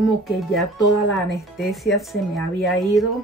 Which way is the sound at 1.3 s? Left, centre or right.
Centre.